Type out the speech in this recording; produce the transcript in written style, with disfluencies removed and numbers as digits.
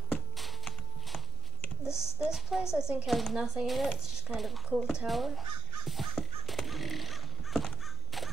This place I think has nothing in it. It's just kind of a cool tower.